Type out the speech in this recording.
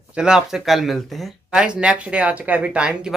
चलो आपसे कल मिलते हैं। Guys next day आ चुका है, अभी टाइम की।